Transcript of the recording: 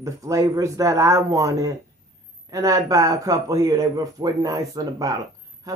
The flavors that I wanted. And I'd buy a couple here. They were 49 cents a bottle.